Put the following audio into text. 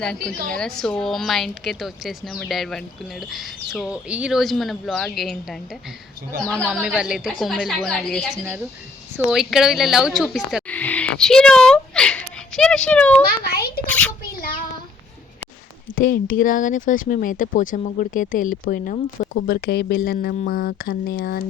అనుకుంటున్నారా? సో మా ఇంటికైతే వచ్చేసినాము, డాడీ వండుకున్నాడు. సో ఈ రోజు మన బ్లాగ్ ఏంటంటే మా మమ్మీ వాళ్ళు అయితే కొమ్మెలు బోనాలు చేస్తున్నారు. సో ఇక్కడ వీళ్ళ లవ్ చూపిస్తారు. షిరో షిరో షిరో. అయితే ఇంటికి రాగానే ఫస్ట్ మేమైతే పోచమ్మ గుడికి అయితే వెళ్ళిపోయినాం. కొబ్బరికాయ, బెల్లన్నమ్మ, కన్నయ్య.